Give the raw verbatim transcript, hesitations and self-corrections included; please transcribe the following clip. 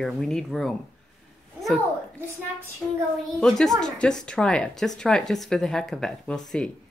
We need room. So, No, the snacks can go in each well, just, corner. just try it. Just try it just for the heck of it. We'll see.